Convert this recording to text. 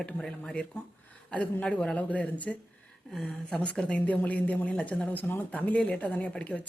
முறையில் மாறி இருக்கும். அதுக்கு முன்னாடி ஓரளவுக்கு தான் இருந்துச்சு. சமஸ்கிருதம் இந்திய மொழி இந்திய மொழின்னு லட்சம் தடவை சொன்னாலும் தமிழே லேட்டாக தானே படிக்க வச்சு.